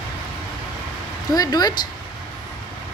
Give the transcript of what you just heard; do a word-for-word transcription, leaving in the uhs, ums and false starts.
Do it, do it.